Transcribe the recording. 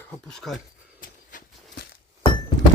Опускай.